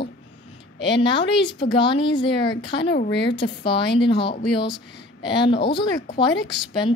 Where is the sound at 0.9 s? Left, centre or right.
Centre.